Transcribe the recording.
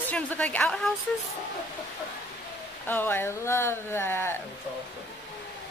Restrooms look like outhouses. Oh, I love that. That's awesome.